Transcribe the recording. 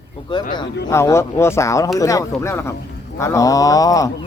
ผมเคยไป วัวสาวนะครับตัวนี้ แล้วสมแล้วนะครับ อ๋อ